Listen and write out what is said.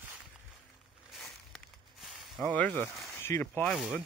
Oh, there's a sheet of plywood.